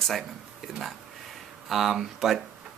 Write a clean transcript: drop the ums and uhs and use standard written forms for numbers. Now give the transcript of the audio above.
Excitement in that. But